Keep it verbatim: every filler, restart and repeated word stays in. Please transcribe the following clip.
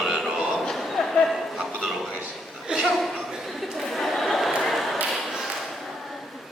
노래로 바꾸도록 하겠습니다.